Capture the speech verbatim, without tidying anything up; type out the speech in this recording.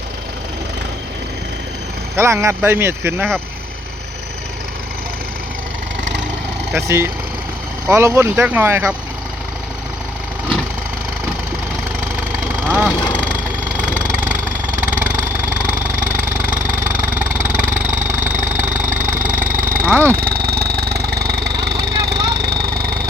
กำลังงัดใบมีดขึ้นนะครับ กะสิ อรวุ่นจักหน่อยครับ อ่า เอา